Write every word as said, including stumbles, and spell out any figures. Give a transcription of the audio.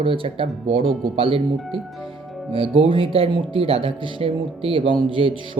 রয়েছে একটা বড় গোপালের মূর্তি, গৌরনিতাইয়ের মূর্তি, রাধাকৃষ্ণের মূর্তি এবং যে।